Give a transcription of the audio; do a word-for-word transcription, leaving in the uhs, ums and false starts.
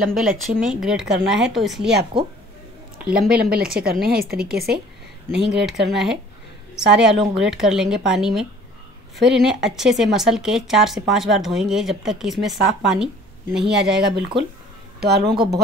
लंबे लच्छे में ग्रेट करना है, तो इसलिए आपको लंबे लंबे लच्छे करने हैं, इस तरीके से नहीं ग्रेट करना है। सारे आलूओं को ग्रेट कर लेंगे पानी में। फिर इन्हें अच्छे से मसल के चार से पाँच बार धोएंगे जब तक कि इसमें साफ़ पानी नहीं आ जाएगा बिल्कुल। तो आलूओं को बहुत।